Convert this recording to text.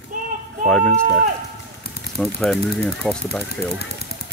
5 minutes left. Smoke player moving across the backfield.